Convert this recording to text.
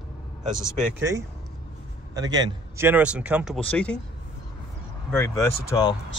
Has a spare key. And again, generous and comfortable seating. Very versatile.